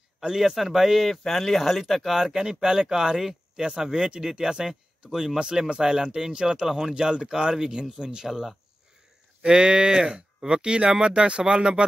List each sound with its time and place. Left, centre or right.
0.4 s speech: centre
2.1 s speech: centre
7.5 s speech: centre
9.4 s speech: right